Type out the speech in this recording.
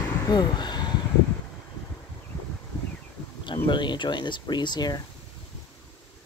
Ooh. I'm really enjoying this breeze here.